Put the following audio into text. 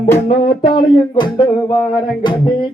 பொண்ணு தாலியும் கொண்டு வாரங்கட்டி.